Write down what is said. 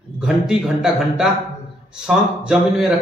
घंटी, घंटा, घंटा, शंख जमीन में।